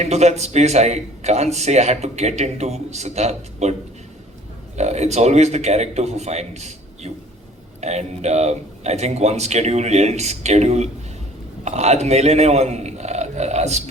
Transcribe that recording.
Into that space, I can't say I had to get into Siddharth, but it's always the character who finds you. And I think one schedule, ಎರಡು schedule ಆದ್ಮೇಲೆನೆ ಒಂದು.